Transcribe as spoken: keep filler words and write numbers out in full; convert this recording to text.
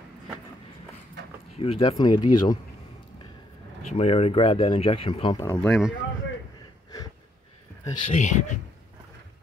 She was definitely a diesel. Somebody already grabbed that injection pump. I don't blame them. Let's see.